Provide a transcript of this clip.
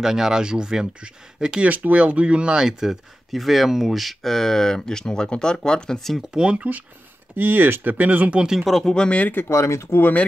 Ganhar à Juventus. Aqui este duelo do United, tivemos, este não vai contar, claro, portanto 5 pontos. E este, apenas um pontinho para o Clube América, claramente o Clube América.